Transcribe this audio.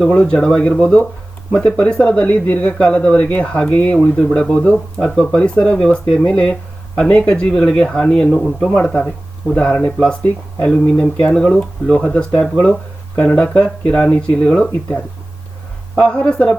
ವಸ್ತುಗಳು ಜಡವಾಗಿರ್ಬೋದು ಮತ್ತು ಪರಿಸರದಲ್ಲಿ ದೀರ್ಘಕಾಲದವರೆಗೆ ಹಾಗೆಯೇ ಉಳಿದು ಬಿಡಬಹುದು ಅಥವಾ ಪರಿಸರ ವ್ಯವಸ್ಥೆಯ ಮೇಲೆ ಅನೇಕ ಜೀವಿಗಳಿಗೆ ಹಾನಿಯನ್ನು ಉಂಟು ಮಾಡ್ತವೆ. ಉದಾಹರಣೆ ಪ್ಲಾಸ್ಟಿಕ್, ಅಲ್ಯೂಮಿನಿಯಂ ಕ್ಯಾನ್ಗಳು, ಲೋಹದ ಸ್ಟ್ಯಾಂಪ್ಗಳು, ಕನ್ನಡಕ, ಕಿರಾಣಿ ಚೀಲಗಳು ಇತ್ಯಾದಿ. ಆಹಾರ.